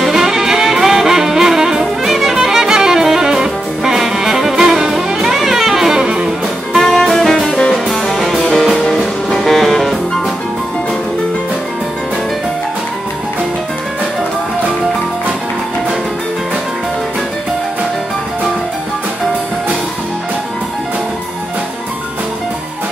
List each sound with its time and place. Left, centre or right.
0.0 s music: centre
6.0 s music: right
6.8 s music: centre
7.7 s music: centre